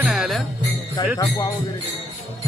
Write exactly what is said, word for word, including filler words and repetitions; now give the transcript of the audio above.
नाही आल्या. काही थकवा वगैरे?